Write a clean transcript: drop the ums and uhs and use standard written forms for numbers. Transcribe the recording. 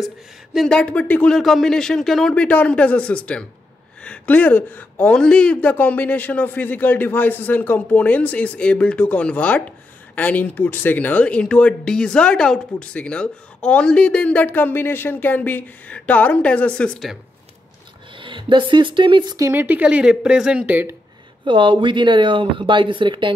Then that particular combination cannot be termed as a system. Clear? Only if the combination of physical devices and components is able to convert an input signal into a desired output signal, only then that combination can be termed as a system. The system is schematically represented by this rectangle.